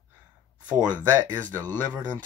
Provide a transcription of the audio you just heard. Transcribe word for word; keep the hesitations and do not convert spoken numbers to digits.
For that is delivered unto